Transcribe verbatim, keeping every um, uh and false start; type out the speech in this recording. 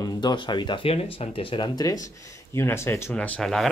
Dos habitaciones, antes eran tres, y una se ha hecho una sala grande.